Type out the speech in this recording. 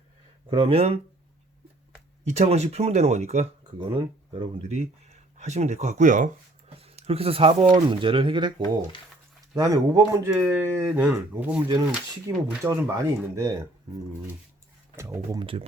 그러면 2차 방정식 풀면 되는 거니까 그거는 여러분들이 하시면 될 것 같고요. 그렇게 해서 4번 문제를 해결했고, 그 다음에 5번 문제는 식이 뭐 문자가 좀 많이 있는데, 자, 5번 문제.